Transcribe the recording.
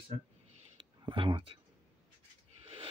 Rahmat.